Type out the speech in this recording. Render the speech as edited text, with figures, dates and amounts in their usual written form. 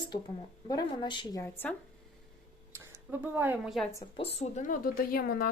Приступимо. Беремо наші яйця, вибиваємо яйця в посудину, додаємо